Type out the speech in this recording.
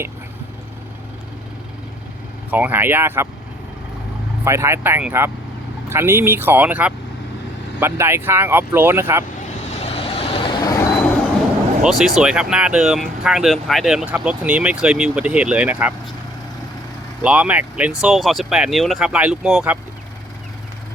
ของหายากครับ ไฟท้ายแต่งครับ คันนี้มีของนะครับ บันไดข้างออฟโรดนะครับ รถสีสวยครับหน้าเดิมข้างเดิมท้ายเดิมนะครับ รถคันนี้ไม่เคยมีอุบัติเหตุเลยนะครับ ล้อแม็กเลนโซ่ขอบ18 นิ้วนะครับ ลายลูกโม่ครับ